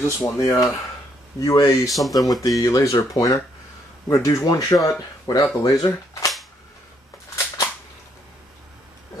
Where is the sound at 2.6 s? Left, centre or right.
Left.